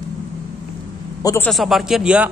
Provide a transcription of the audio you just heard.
Untuk sensor parkir dia